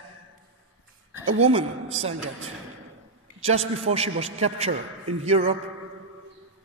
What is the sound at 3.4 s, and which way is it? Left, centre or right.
Speech, centre.